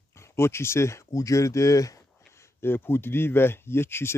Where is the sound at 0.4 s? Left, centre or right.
Left.